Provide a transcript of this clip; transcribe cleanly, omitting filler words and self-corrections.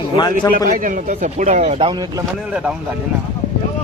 माल संपले. पाहिजे ना तसं पुढं डाऊन विकलं म्हणून डाऊन झाले ना.